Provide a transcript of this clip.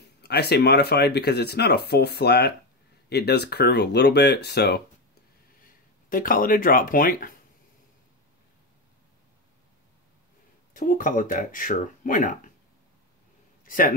I say modified because it's not a full flat. It does curve a little bit, so they call it a drop point. So we'll call it that, sure. Why not? Sat in